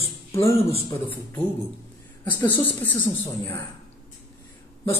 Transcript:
Planos para o futuro, as pessoas precisam sonhar. Nós